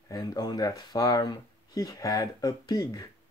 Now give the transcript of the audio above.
And on that farm he had a pig.